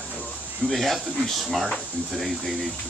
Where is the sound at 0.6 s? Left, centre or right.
Centre.